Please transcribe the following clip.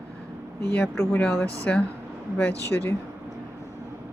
Я прогулялася ввечері.